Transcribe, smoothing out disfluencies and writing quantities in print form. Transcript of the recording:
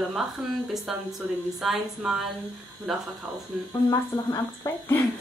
Machen, bis dann zu den Designs malen und auch verkaufen. Und machst du noch ein anderes Projekt?